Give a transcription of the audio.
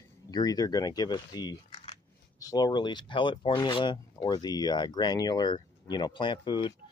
You're either going to give it the slow release pellet formula or the granular, plant food.